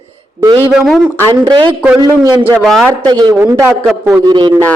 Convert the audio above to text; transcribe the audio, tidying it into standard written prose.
தெய்வமும் அன்றே கொல்லும் என்ற வார்த்தையை உண்டாக்கப் போகிறேன் நான்.